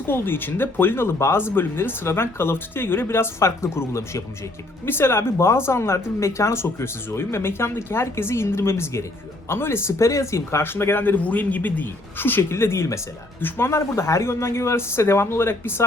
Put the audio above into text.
Olduğu için de Polinalı bazı bölümleri sıradan Call of Duty'ye göre biraz farklı kurgulamış yapımcı ekip. Mesela abi bazı anlarda bir mekana sokuyor sizi oyun ve mekandaki herkesi indirmemiz gerekiyor. Ama öyle sipere yatayım, karşımda gelenleri vurayım gibi değil. Şu şekilde değil mesela. Düşmanlar burada her yönden geliyorlar, size devamlı olarak bir sağ